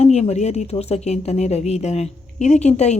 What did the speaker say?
ನನಗೆ ಮರ್ಯಾದೆ ತೋರ್ಸೋಕ್ಕೆ ಅಂತಾನೆ ರವಿ ಇದ್ದಾನೆ. ಇದಕ್ಕಿಂತ.